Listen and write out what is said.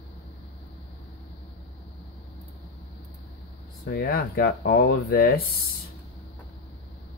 So yeah, got all of this.